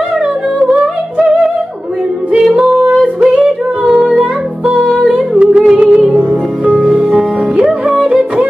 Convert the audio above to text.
On the windy, windy moors we'd roll and fall in green. You had a